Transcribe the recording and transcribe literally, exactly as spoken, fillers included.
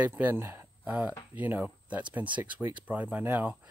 They've been, uh, you know, that's been six weeks probably by now.